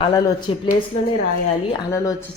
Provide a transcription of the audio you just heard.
అలలు వచ్చే ప్లేస్లోనే రాయాలి. అలలు వచ్చి.